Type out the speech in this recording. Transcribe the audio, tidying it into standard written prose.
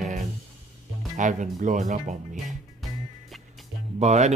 And haven't blown up on me. But